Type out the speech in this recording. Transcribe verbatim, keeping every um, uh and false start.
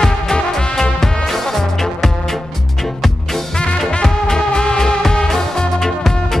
(no speech)